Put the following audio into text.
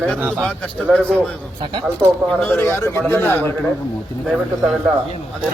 ಎಲ್ಲರಿಗೂ ಅಲ್ಪ ಉಪಹಾರದ ವ್ಯವಸ್ಥೆ ಮಾಡಲಾಗಿದೆ ಹೊರಗಡೆ. ದಯವಿಟ್ಟು ತಾವೆಲ್ಲ.